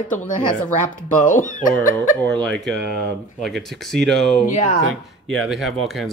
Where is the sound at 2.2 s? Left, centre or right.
Centre.